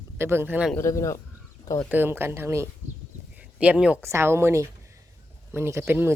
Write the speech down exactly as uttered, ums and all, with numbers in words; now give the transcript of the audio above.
ไปเบิ่งทางนั้นก็ด้วยพี่น้องต่อเติมกันทางนี้ เตรียมหยกเสามื้อนี้ มื้อนี้ก็เป็นมื้อ